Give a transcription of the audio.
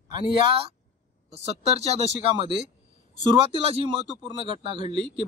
आणि या 70च्या दशकामध्ये सुरुवातीला जी महत्त्वपूर्ण घटना घडली की.